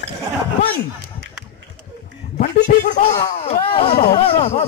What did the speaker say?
1 1 2 3 4.